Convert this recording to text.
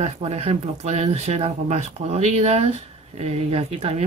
Por ejemplo, pueden ser algo más coloridas, y aquí también.